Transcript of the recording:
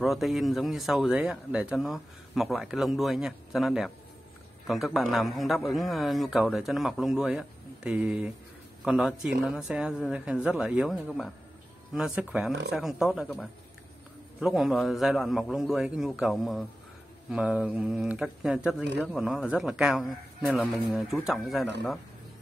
Protein giống như sâu dế để cho nó mọc lại cái lông đuôi nha, cho nó đẹp. Còn các bạn nào mà không đáp ứng nhu cầu để cho nó mọc lông đuôi á thì con đó chim nó sẽ rất là yếu nha các bạn. Nó sức khỏe nó sẽ không tốt đâu các bạn. Lúc mà giai đoạn mọc lông đuôi, cái nhu cầu mà các chất dinh dưỡng của nó là rất là cao nha. Nên là mình chú trọng cái giai đoạn đó.